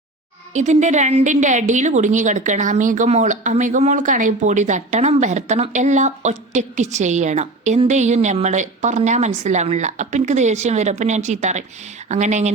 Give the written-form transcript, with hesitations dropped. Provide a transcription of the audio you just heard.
ഇതിന്റെ രണ്ടിന്റെ അടിയിൽ കുടുങ്ങി കിടക്കണം അമീകമോൾ. അമീകമോൾക്കാണെങ്കിൽ പൊടി തട്ടണം, പരത്തണം, എല്ലാം ഒറ്റയ്ക്ക് ചെയ്യണം. എന്ത് ചെയ്യും നമ്മൾ പറഞ്ഞാൽ മനസ്സിലാവണില്ല. അപ്പം എനിക്ക് ദേഷ്യം വരും. അപ്പം ഞാൻ ചീത്ത പറയും. അങ്ങനെ.